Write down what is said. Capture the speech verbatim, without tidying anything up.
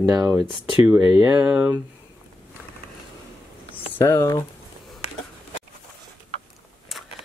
Now it's two A M So.